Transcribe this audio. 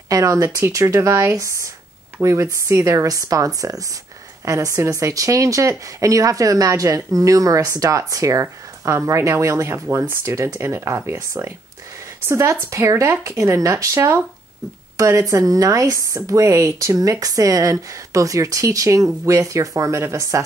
And on the teacher device, we would see their responses. And as soon as they change it, and you have to imagine numerous dots here. Right now we only have one student in it, obviously. So that's PearDeck in a nutshell, but it's a nice way to mix in both your teaching with your formative assessment.